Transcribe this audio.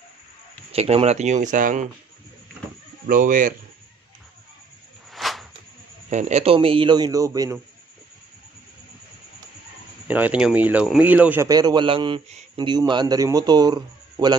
Check naman natin yung isang blower. Yan. Ito, umiilaw yung loob, eh, no? Yan, nakita nyo, umiilaw. Umiilaw siya pero walang, hindi umaandar yung motor. Walang